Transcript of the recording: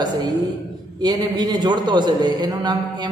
હશે, એ એને બીને જોડતો હશે, એટલે એનું નામ એમ.